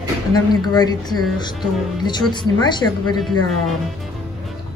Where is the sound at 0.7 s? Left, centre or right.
Centre.